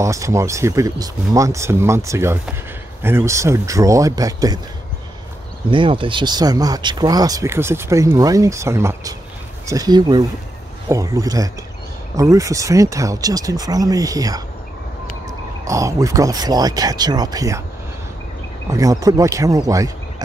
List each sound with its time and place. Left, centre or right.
0.0 s speech: centre
5.7 s speech: right
18.7 s speech: centre